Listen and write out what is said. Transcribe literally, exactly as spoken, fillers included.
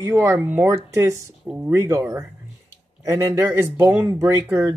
You are Mortis Rigor. And then there is Bonebreaker.